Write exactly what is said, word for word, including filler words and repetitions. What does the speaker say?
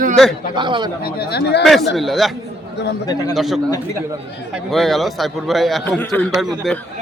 দে। বিসমিল্লাহ, যা। দর্শক, হয়ে গেল সাইফুর ভাই এবং তুহিন ভাইয়ের মধ্যে।